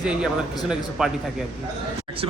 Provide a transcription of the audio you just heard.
আমাদের কিছু না কিছু পার্টি থাকে আর কি।